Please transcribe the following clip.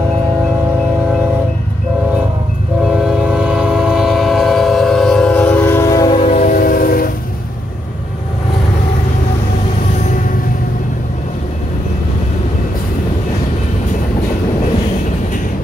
(no speech)